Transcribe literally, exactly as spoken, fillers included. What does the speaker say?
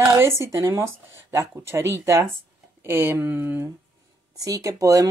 Vez y tenemos las cucharitas, eh, sí que podemos.